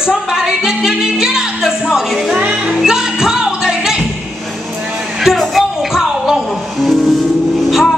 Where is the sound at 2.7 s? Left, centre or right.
Centre.